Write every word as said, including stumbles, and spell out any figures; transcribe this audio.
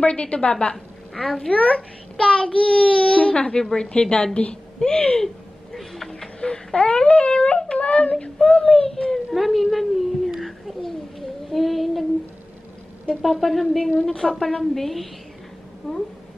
Birthday to Baba. Love you, Daddy. Happy birthday, Daddy. Mommy, Mommy, Mommy, Mommy. Eh, nag, nagpapalambing, oh, nagpapalambing. Huh?